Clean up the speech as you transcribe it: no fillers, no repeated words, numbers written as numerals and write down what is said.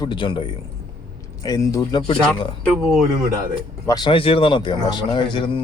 പിടിച്ചോണ്ടായി. എന്തൂരിനെ പിടിച്ചത് ഷർട്ട് പോലും ഇടാതെ. ഭക്ഷണം കഴിച്ചിരുന്നാണ് അത്യാവശ്യം. ഭക്ഷണം കഴിച്ചിരുന്ന.